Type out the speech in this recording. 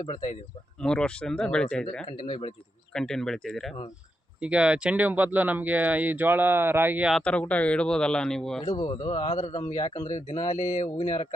ಬೆಳಿತಾ ಇದೀವಪ್ಪ. 3 ವರ್ಷದಿಂದ ಬೆಳಿತಾ ಇದ್ದೀರಾ? ಕಂಟಿನ್ಯೂ ಬೆಳಿತಿದ್ವಿ. ಕಂಟಿನ್ಯೂ ಬೆಳಿತಾ ಇದ್ದೀರಾ? ಹ್ಮ್. ಈಗ ಚೆಂಡು ಹೂವಿನ ಬದಲು ನಮಗೆ ಈ ಜೋಳ, ರಾಗಿ ಆ ಥರ ಕೂಡ ಇಡ್ಬೋದಲ್ಲ ನೀವು? ಇಡ್ಬೋದು, ಆದ್ರೆ ನಮ್ಗೆ ಯಾಕಂದ್ರೆ ದಿನಾಲಿ ಹೂವಿನ.